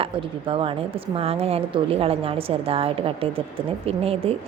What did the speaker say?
ഒരു വിഭവമാണ്. ഇപ്പോൾ മാങ്ങ ഞാൻ തൊലി കളഞ്ഞാണ് ചെറുതായിട്ട് കട്ട് ചെയ്തെടുത്തിന്. പിന്നെ ഇത്.